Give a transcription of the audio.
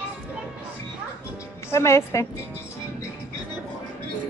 Veme este.